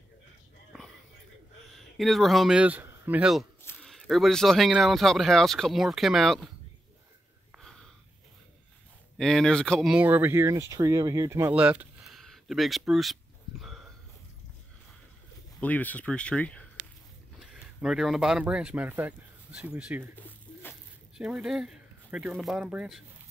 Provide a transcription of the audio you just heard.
He knows where home is. I mean, hell, everybody's still hanging out on top of the house. A couple more have come out. And there's a couple more over here in this tree over here to my left. The big spruce. I believe it's a spruce tree. And right there on the bottom branch, matter of fact. Let's see if we see her. See him right there? Right there on the bottom branch.